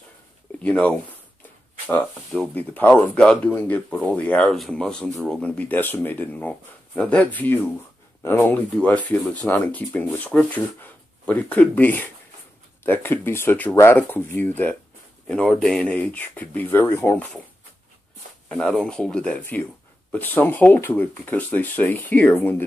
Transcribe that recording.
You know, there'll be the power of God doing it, but all the Arabs and Muslims are all going to be decimated and all. Now that view, not only do I feel it's not in keeping with Scripture, but it could be, that could be such a radical view that in our day and age could be very harmful. And I don't hold to that view. But some hold to it because they say here, when the